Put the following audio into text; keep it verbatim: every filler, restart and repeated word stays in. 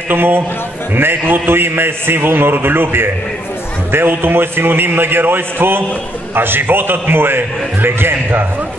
Му, неговото име е символ на родолюбие. Делото му е синоним на геройство, а животът му е легенда.